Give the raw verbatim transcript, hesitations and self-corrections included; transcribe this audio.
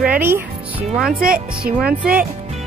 Ready? She wants it. She wants it.